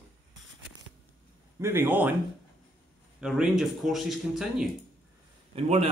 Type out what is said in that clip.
Moving on, a range of courses continue. And one